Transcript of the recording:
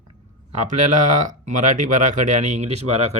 आपल्याला मराठी बाराखडे आणि इंग्लिश बाराखडे.